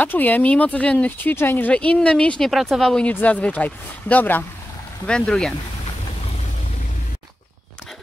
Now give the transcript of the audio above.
Czuję, mimo codziennych ćwiczeń, że inne mięśnie pracowały niż zazwyczaj. Dobra, wędrujemy.